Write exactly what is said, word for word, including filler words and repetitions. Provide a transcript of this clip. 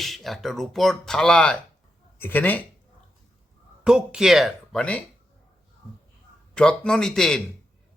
একটা রূপোর থালায়। এখানে টুক কেয়ার মানে যত্ন নিতেন।